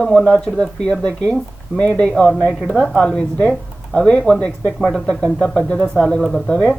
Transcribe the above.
Monarch ಹಿಡಿದ fear the kings, may day or night ಹಿಡಿದ always day. ಅವೇ ಒಂದು expect ಮಾಡಿರ್ತಕ್ಕಂಥ ಪದ್ಯದ ಸಾಲುಗಳು ಬರ್ತವೆ.